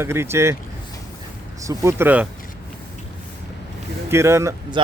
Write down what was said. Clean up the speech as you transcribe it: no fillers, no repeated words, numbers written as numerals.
नगरीचे सुपुत्र किरण.